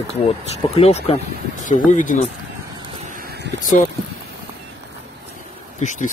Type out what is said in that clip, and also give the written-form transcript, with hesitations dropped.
Вот, шпаклевка, все выведено. 500, 1300.